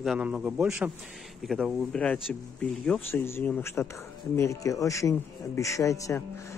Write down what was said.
Намного больше. И когда вы выбираете белье в Соединенных Штатах Америки, очень обещайте.